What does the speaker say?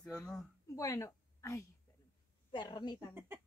¿Sí o no? Bueno, ay, permítame.